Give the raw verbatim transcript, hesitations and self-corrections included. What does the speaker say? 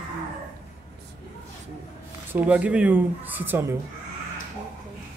So we are giving you Citamil.